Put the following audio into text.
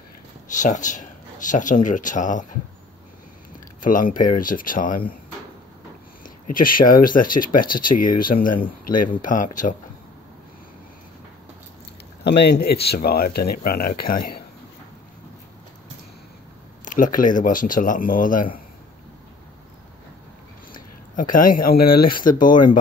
Sat under a tarp for long periods of time. It just shows that it's better to use them than leave them parked up. I mean, it survived and it ran okay. Luckily there wasn't a lot more though. Okay, I'm going to lift the boring